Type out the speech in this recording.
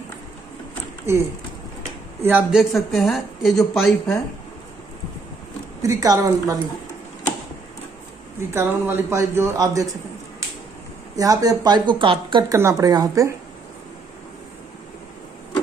ये आप देख सकते हैं, ये जो पाइप है प्री कार्बन वाली पाइप जो आप देख सकते हैं, यहाँ पे पाइप को कट करना पड़ेगा यहाँ पे।